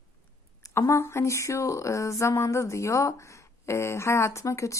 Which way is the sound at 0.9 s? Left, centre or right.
Left.